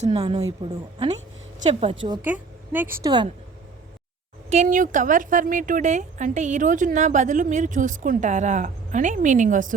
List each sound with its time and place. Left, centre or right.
0.0 s a woman's voice: right
1.5 s a woman's voice: right
2.2 s a woman's voice: centre
4.5 s speech: right